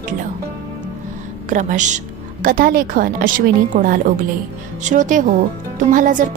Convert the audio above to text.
क्रमश. कथालेखन अश्विनी कुणाल ओगले. श्रोते हो, तुम्हाला जर